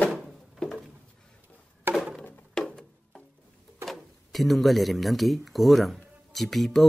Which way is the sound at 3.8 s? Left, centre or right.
Centre.